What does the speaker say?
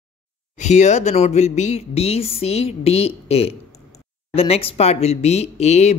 Here the note will be D, C, D, A. The next part will be A,